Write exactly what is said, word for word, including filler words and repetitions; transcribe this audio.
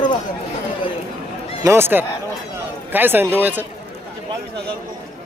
नमस्कार, काय सांगितलं वयाचं?